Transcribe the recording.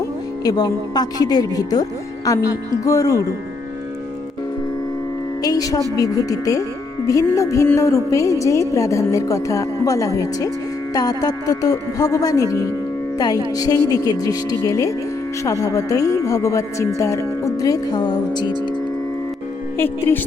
এবং পাখিদের ভিতর আমি গরুড়। এই সব বিভূতিতে ভিন্ন ভিন্ন রূপে যে প্রাধান্যের কথা বলা হয়েছে তা তত্ত্বত ভগবানেরই। তাই সেই দিকে দৃষ্টি গেলে স্বভাবতই ভগবত চিন্তার উদ্রেক হওয়া উচিত। 31।